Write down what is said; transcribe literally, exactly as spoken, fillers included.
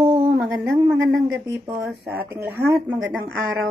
Magandang magandang gabi po sa ating lahat. Magandang araw.